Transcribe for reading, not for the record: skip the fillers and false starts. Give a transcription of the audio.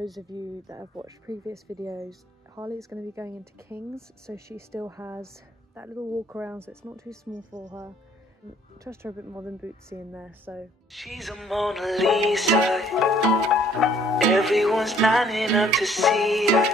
Those of you that have watched previous videos, Harley is going to be going into King's, so she still has that little walk around, so it's not too small for her. Trust her a bit more than Bootsie in there, so. She's a Mona Lisa. Everyone's lining up to see her.